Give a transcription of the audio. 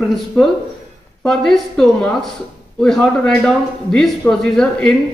Principle. For these 2 marks, we have to write down this procedure in